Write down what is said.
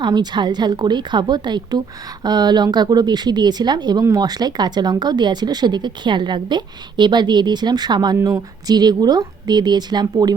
আমি ঝাল ঝাল করেই খাবো, তাই একটু লঙ্কা গুঁড়ো বেশি দিয়েছিলাম এবং মশলায় কাঁচা লঙ্কাও দেওয়া ছিল, সেদিকে খেয়াল রাখবে। এবার দিয়ে দিয়েছিলাম সামান্য জিরে গুঁড়ো, দিয়ে দিয়েছিলাম।